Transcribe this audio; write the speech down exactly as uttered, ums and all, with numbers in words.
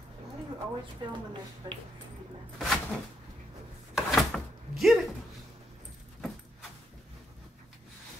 Why do you always film when there's a bunch of mess? Get it.